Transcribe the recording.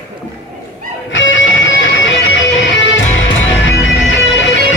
(no speech)